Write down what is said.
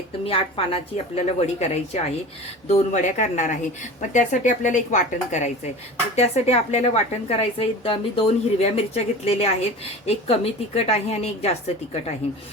तर मी 8 पानाची आपल्याला वडी करायची आहे, 2 वड्या करणार आहे. पण त्यासाठी आपल्याला एक वाटण करायचं आहे. तर त्यासाठी आपल्याला वाटण करायचं आहे. मी 2 हिरव्या मिरच्या घेतलेल्या आहेत, एक कमी तिखट आहे आणि एक जास्त तिखट आहे.